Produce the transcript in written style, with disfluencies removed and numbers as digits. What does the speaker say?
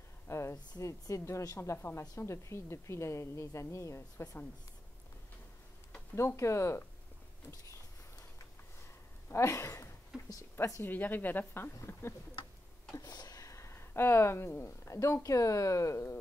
C'est dans le champ de la formation depuis les années 70. Donc, je ne sais pas si je vais y arriver à la fin. Donc,